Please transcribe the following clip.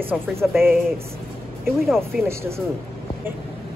Some freezer bags, and we gonna finish this up.